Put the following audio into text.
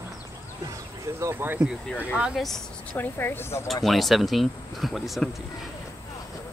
This is all Bryce you can see right here. August 21st. 2017. 2017.